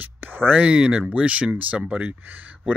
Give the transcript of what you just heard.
Praying and wishing somebody would.